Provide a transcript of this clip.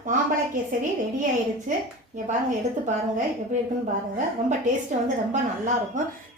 மாம்பழ கேசரி ரெடி ஆயிருச்சு. இங்கே பாருங்கள், எடுத்து பாருங்கள் எப்படி இருக்குன்னு பாருங்கள். ரொம்ப டேஸ்ட்டு வந்து ரொம்ப நல்லாயிருக்கும்.